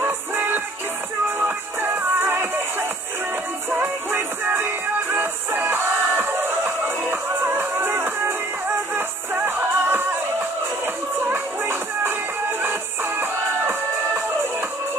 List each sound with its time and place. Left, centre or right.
0.0 s music: right
3.7 s music: right
11.2 s music: right
13.2 s music: right